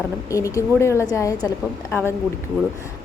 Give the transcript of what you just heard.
കാരണം എനിക്കും കൂടെയുള്ള ചായ ചിലപ്പം അവൻ കുടിക്കുകയുള്ളൂ.